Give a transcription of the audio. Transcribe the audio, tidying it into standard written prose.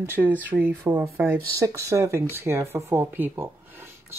2, 3, 4, 5, 6 servings here for 4 people.